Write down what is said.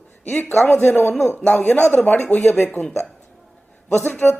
ಈ ಕಾಮಧೇನುವನ್ನು ನಾವು ಏನಾದರೂ ಮಾಡಿ ಒಯ್ಯಬೇಕು ಅಂತ. ವಸಿಷ್ಠರ.